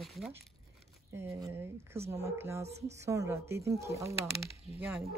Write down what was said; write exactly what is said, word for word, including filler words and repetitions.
Ee, kızmamak lazım. Sonra dedim ki Allah'ım yani.